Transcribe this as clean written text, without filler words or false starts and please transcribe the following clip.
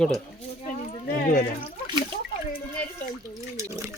എന്ത് വില?